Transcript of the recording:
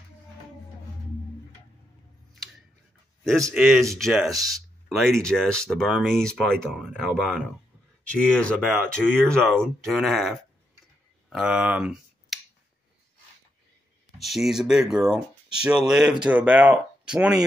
This is Jess, Lady Jess, the Burmese python, albino. She is about 2 years old, 2.5. She's a big girl. She'll live to about 20